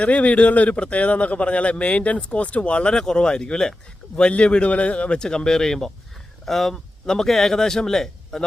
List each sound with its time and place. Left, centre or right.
0.0 s a man's voice: left; by 8.4 s centre